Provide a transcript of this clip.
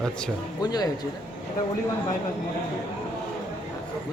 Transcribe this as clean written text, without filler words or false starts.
আচ্ছা। কোন জায়গায় হচ্ছে এটা? এটা অলিগঞ্জ বাইপাস মোড়।